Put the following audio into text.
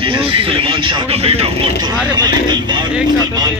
सुलेमान शाह का बेटा हूँ और हमारी तलवार मुसलमान।